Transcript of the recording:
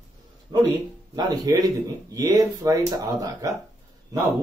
ನೋಡಿ, ನಾನು ಹೇಳಿದ್ದೀನಿ, ಏರ್ ಫ್ರೈಟ್ ಆದಾಗ ನಾವು.